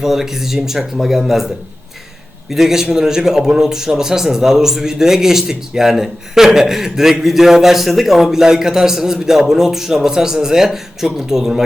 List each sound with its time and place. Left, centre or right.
0.0 s a man's voice: centre
2.5 s a man's voice: centre